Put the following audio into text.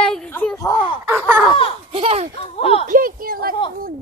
You kick it like.